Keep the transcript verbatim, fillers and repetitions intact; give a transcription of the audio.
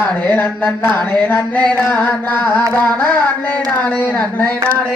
நானே நன்னே நானே நன்னே நானா தானே நானே நன்னே நானே.